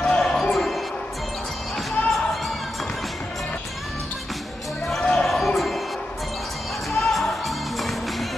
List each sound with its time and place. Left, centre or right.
0.0 s music: centre
2.0 s basketball bounce: left
5.0 s basketball bounce: centre
6.9 s music: centre